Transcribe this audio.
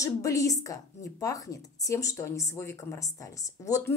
Близко не пахнет тем, что они с Вовиком расстались. Вот.